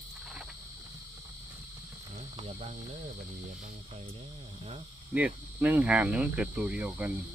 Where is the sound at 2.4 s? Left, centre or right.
Right.